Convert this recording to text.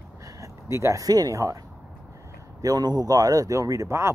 They got fear in their heart. They don't know who God is. They don't read the Bible.